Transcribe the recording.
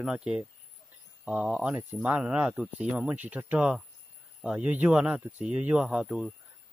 No ces ob niam txiv mab no na, tus txiv mas muaj ntsis rog rog, yuag yuag na, tus txiv yuag yuag ho tus